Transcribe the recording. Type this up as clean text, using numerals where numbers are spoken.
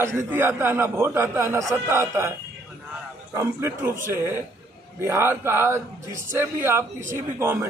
राजनीति आता है, ना वोट आता है, ना सत्ता आता है। कंप्लीट रूप से बिहार का जिससे भी आप किसी भी गवर्नमेंट।